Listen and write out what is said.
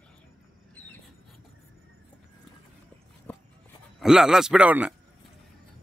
நல்லா நல்லா ஸ்பீடாக ஓடணும்.